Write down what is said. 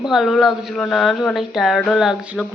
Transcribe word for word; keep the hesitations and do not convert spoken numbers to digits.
ভালো লাগছিলো না আর অনেক টায়ার্ডও লাগছিলো।